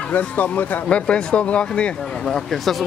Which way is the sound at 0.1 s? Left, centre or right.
Left.